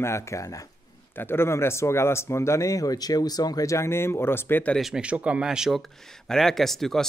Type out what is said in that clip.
Elkelne. Tehát örömömre szolgál azt mondani, hogy Cséuszong Hejangnim, Orosz Péter és még sokan mások már elkezdtük azt,